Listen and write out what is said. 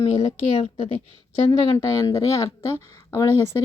ಮೇಲಕ್ಕೆ ಏರುತ್ತದೆ. ಚಂದ್ರಘಂಟಾ ಎಂದರೆ ಅರ್ಥ ಅವಳ ಹೆಸರಿನ.